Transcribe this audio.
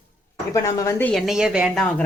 இப்போ நம்ம வந்து எண்ணெயே வேண்டாம்.